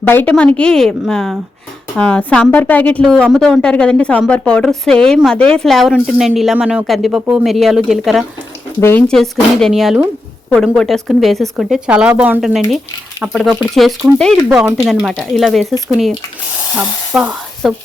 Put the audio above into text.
బయట మనకి సాంబార్ ప్యాకెట్లు అమ్ముతూ ఉంటారు కదండి, సాంబార్ పౌడర్, సేమ్ అదే ఫ్లేవర్ ఉంటుందండి. ఇలా మనం కందిపప్పు, మిరియాలు, జీలకర్ర వేయించేసుకుని ధనియాలు పొడుము కొట్టేసుకుని వేసేసుకుంటే చాలా బాగుంటుందండి. అప్పటికప్పుడు చేసుకుంటే ఇది బాగుంటుంది అనమాట. ఇలా వేసేసుకుని అబ్బా.